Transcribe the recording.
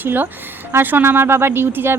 ছিল। আর সোনামার বাবা ডিউটি যাবে।